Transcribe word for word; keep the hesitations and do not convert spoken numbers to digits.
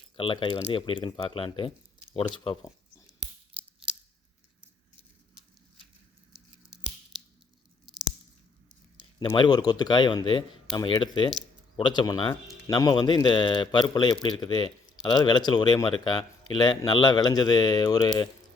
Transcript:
கடலக்காய் வந்து எப்படி இருக்குன்னு பார்க்கலான்ட்டு உடச்சி பார்ப்போம். இந்த மாதிரி ஒரு கொத்து காயை வந்து நம்ம எடுத்து உடைச்சோம்னா நம்ம வந்து இந்த பருப்பெல்லாம் எப்படி இருக்குது, அதாவது விளைச்சல் ஒரே மாதிரி இருக்கா, இல்லை நல்லா விளைஞ்சது ஒரு.